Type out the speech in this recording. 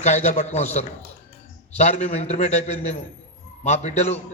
కాగితాలు పట్టుకొని వస్తారు. సార్ మేము ఇంటర్మీడియట్ అయిపోయింది, మేము మా బిడ్డలు.